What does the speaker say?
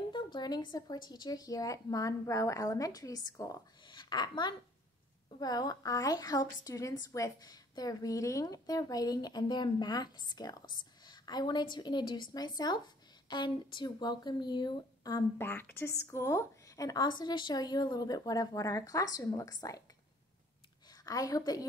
I'm the learning support teacher here at Monroe Elementary School. At Monroe, I help students with their reading, their writing, and their math skills. I wanted to introduce myself and to welcome you back to school, and also to show you a little bit of what our classroom looks like. I hope that you